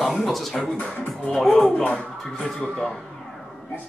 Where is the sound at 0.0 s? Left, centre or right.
Centre.